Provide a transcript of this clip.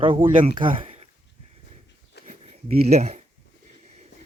Прогулянка біля.